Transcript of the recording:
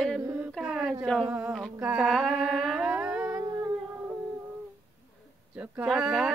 Ka.